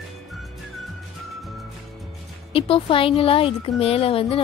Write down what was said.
இப்போ ஃபைனலாக இதுக்கு மேலே வந்து